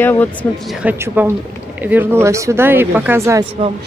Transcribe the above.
Я вот, смотрите, хочу вам, вернулась сюда и показать вам.